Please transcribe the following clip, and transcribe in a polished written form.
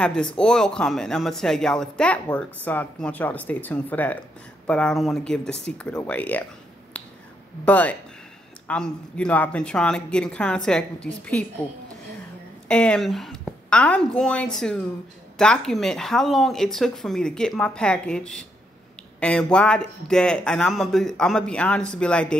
Have this oil coming. I'm gonna tell y'all if that works. So I want y'all to stay tuned for that. But I don't want to give the secret away yet. But I've been trying to get in contact with these people. And I'm going to document how long it took for me to get my package and why that, and I'm gonna be honest and be like, they